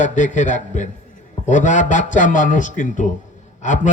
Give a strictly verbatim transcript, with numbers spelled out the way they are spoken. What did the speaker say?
দেখে রাখবেন। ওরা বাচ্চা মানুষ, কিন্তু আপনার।